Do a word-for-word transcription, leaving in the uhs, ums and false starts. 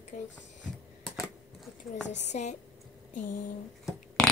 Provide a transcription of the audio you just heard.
Because it was a set and.